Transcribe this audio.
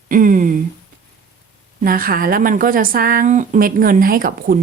นะคะ แล้วมันก็จะสร้างเม็ดเงินให้กับคุณ